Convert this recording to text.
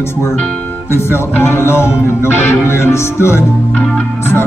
Where they felt all alone and nobody really understood. So.